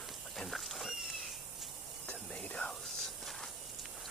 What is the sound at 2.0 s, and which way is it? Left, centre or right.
Whispering, left.